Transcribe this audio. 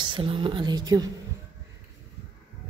Assalomu alaykum.